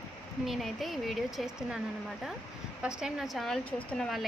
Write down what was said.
నేనైతే ఈ వీడియో చేస్తున్నాను అనమాట. ఫస్ట్ టైం నా ఛానల్ చూస్తున్న వాళ్ళు.